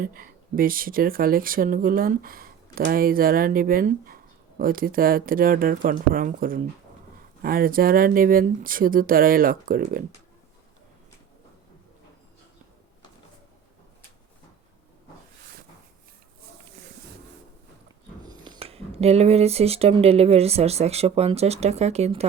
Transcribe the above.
বেডশিটের কালেকশনগুলো। তাই যারা নেবেন অতি তাড়াতাড়ি অর্ডার কনফার্ম করুন, আর যারা নেবেন শুধু তারাই লক করবেন। Delivery system, delivery charge 150 টাকা, কিন্তু।